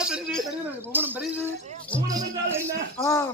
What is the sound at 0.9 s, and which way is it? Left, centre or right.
A man's voice, centre.